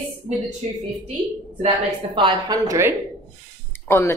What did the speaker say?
With the 250, so that makes the 500 on the